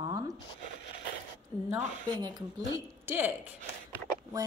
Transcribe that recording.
On not being a complete dick when